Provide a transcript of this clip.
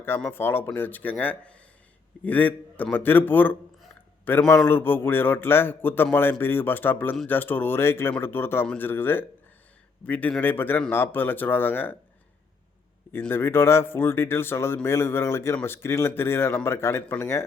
மறக்காமல் ஃபாலோ பண்ணி வச்சுக்கோங்க. இது நம்ம திருப்பூர் பெருமாநல்லூர் போகக்கூடிய ரோட்டில் கூத்தம்பாளையம் பிரிவு பஸ் ஸ்டாப்லேருந்து ஜஸ்ட் ஒரே கிலோமீட்டர் தூரத்தில் அமைஞ்சிருக்குது. வீட்டின் விலை பார்த்தீங்கன்னா 40 லட்ச ரூபா தாங்க. இந்த வீட்டோட ஃபுல் டீட்டெயில்ஸ் அல்லது மேலும் விவரங்களுக்கு நம்ம ஸ்க்ரீனில் தெரிகிற நம்பரை கான்டெக்ட் பண்ணுங்கள்.